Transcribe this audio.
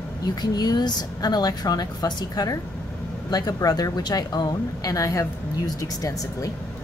You can use an electronic fussy cutter, like a Brother, which I own and I have used extensively.